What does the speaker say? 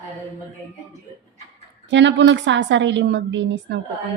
Aral maganyan, Jun. Siya na po nagsasariling maglinis ng kuko.